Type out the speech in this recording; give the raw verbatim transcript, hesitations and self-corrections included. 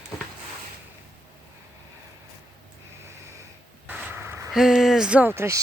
Е, Завтра.